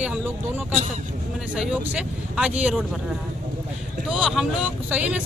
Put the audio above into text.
हम लोग दोनों का मैंने सहयोग से आज ये रोड बन रहा है। तो हम लोग सही में।